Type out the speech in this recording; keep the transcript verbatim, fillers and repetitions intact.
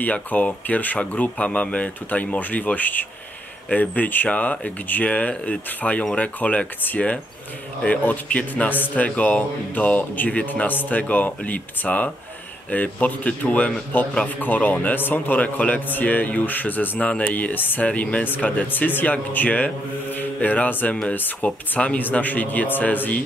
Jako pierwsza grupa mamy tutaj możliwość bycia, gdzie trwają rekolekcje od piętnastego do dziewiętnastego lipca pod tytułem Popraw koronę. Są to rekolekcje już ze znanej serii Męska Decyzja, gdzie razem z chłopcami z naszej diecezji.